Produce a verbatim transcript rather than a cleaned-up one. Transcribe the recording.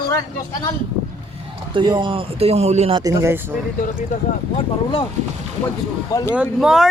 Ito yung ito yung huli natin, guys. Oh. Dito napita sa kuan parula. Good morning.